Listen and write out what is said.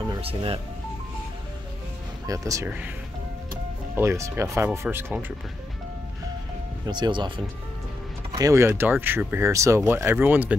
I've never seen that. I got this here. Oh, look at this. We got 501st Clone Trooper. You don't see those often. And we got a Dark Trooper here. So what everyone's been